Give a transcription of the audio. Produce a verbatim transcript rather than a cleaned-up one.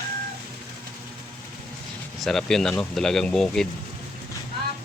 Sarap yun, ano, dalagang bukid.